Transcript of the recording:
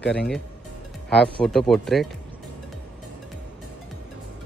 करेंगे, half photo portrait.